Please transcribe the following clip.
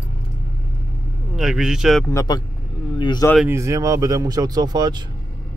Jak widzicie, już dalej nic nie ma, będę musiał cofać.